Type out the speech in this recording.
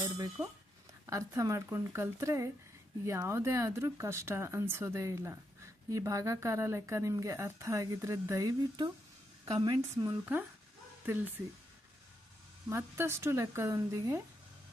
ಇರಬೇಕು. ಅರ್ಥ ಮಾಡ್ಕೊಂಡು ಕಲಿತ್ರೆ ಯಾವುದೇ ಆದರೂ ಕಷ್ಟ ಅನಿಸೋದೇ ಇಲ್ಲ. ಈ ಭಾಗಾಕಾರ ಲೆಕ್ಕ ನಿಮಗೆ ಅರ್ಥ ಆಗಿದ್ರೆ ದಯವಿಟ್ಟು ಕಮೆಂಟ್ಸ್ ಮೂಲಕ ತಿಳಿಸಿ. ಮತ್ತಷ್ಟು ಲೆಕ್ಕದೊಂದಿಗೆ.